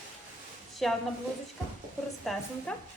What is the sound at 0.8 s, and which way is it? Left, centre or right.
Speech, centre.